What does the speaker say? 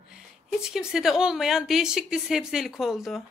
Hiç kimsede olmayan değişik bir sebzelik oldu.